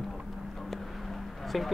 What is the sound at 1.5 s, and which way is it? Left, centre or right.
Speech, centre.